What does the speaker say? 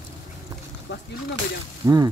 بس ڄلوں نا بھائی جان۔